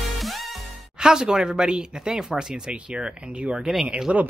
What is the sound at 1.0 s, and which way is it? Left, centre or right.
Speech, centre.